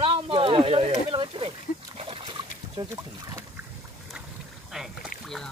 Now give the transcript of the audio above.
Iya, iya, iya. Coba, coba. Iya.